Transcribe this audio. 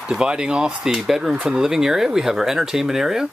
Dividing off the bedroom from the living area, we have our entertainment area.